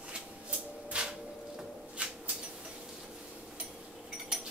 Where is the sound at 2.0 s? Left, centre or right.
Right.